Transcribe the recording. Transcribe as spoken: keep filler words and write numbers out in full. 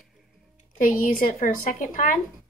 To use it for a second time.